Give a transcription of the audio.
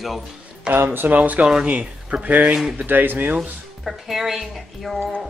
Old. So Mum, what's going on here? Preparing the day's meals? Preparing your